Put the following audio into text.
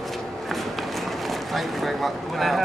Thank you very much.